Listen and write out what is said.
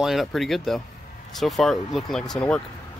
Lining up pretty good though. So far, looking like it's going to work.